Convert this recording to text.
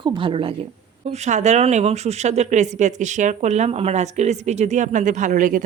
খুব ভালো লাগে। খুব সাধারণ এবং সুস্বাদু একটা রেসিপি আজকে শেয়ার করলাম। আমার আজকের রেসিপি যদি আপনাদের ভালো লেগে